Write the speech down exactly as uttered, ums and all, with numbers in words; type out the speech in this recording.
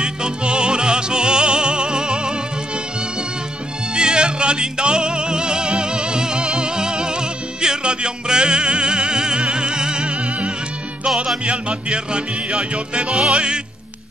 Corazón, tierra linda, tierra de hombres, toda mi alma, tierra mía, yo te doy.